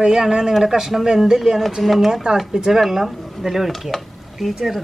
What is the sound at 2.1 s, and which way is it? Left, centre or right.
Speech, centre.